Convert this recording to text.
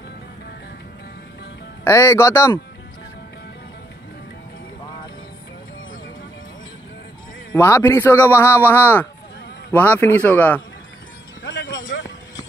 ए गौतम, वहाँ फिनिश होगा, वहाँ वहाँ वहाँ फिनिश होगा।